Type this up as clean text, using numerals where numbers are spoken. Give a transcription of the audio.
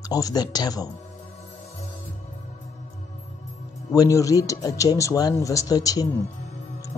of the devil. When you read James 1 verse 13,